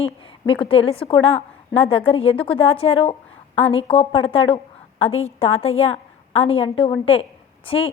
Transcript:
మీకు తెలుసు కూడా నా దగ్గర ఎందుకు దాచారు అని కోప్పడతాడు. అది తాతయ్య అని అంటూ ఉంటే, ఛీ!